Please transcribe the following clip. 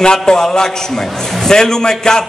Να το αλλάξουμε. Θέλουμε κάθε